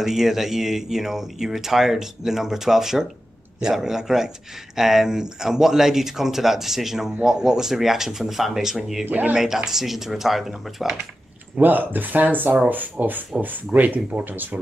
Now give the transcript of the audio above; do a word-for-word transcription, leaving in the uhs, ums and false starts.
The year that you you know you retired the number twelve shirt. Is Yeah. that, is that correct? Um, and what led you to come to that decision, and what, what was the reaction from the fan base when you when you Yeah. made that decision to retire the number twelve? Well, the fans are of, of, of great importance for